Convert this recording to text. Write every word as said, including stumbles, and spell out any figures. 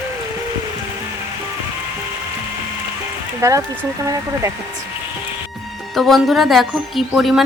দাঁড়াও, পিছন ক্যামেরা করে দেখাচ্ছি। তো বন্ধুরা দেখো কি পরিমাণ।